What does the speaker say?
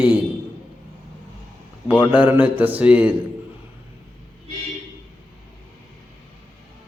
Border ની તસવીર.